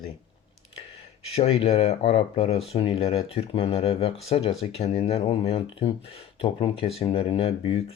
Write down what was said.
Şiilere, Araplara, Sunnilere, Türkmenlere ve kısacası kendinden olmayan tüm toplum kesimlerine büyük.